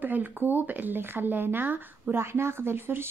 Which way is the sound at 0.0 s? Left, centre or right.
Right.